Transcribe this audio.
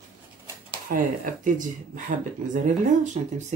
هابتدي بحبة موزاريلا عشان تمسك.